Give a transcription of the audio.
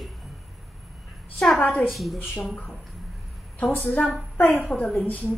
下巴对齐你的胸口，同时让背后的菱形。